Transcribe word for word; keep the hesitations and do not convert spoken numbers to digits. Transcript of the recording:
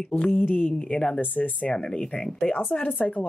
leading in on this to stand anything. They also had a psychological